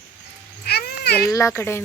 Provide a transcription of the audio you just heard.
ಎಲ್ಲ ಕಡೆಯಿಂದ.